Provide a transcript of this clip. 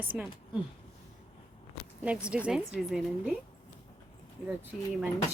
Yes ma'am, next design. Next design అండి. ఇది వచ్చి మంచి.